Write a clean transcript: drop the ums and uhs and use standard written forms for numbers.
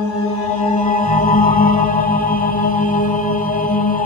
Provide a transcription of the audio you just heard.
(no speech)